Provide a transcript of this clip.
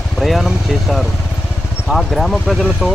ప్రయాణం చేశారు. ఆ గ్రామ ప్రజలతో.